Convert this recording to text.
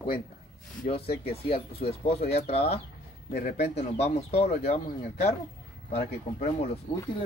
Cuenta. Yo sé que si su esposo ya trabaja, de repente nos vamos todos, los llevamos en el carro para que compremos los útiles.